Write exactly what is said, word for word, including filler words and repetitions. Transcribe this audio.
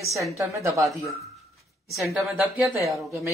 Centre में दबा दिया, सेंटर में दब गया, तैयार हो गया। मैं।